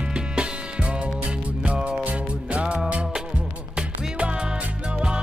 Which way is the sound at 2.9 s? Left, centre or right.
Right.